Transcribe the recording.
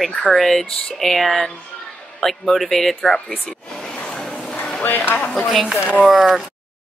Encouraged and motivated throughout preseason. Wait, I have looking for.